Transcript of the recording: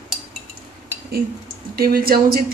এই টেবিল চামচে।